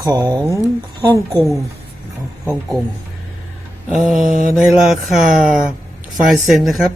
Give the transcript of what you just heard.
ของฮ่องกง ฮ่องกง ในราคา 5 เซนต์นะครับ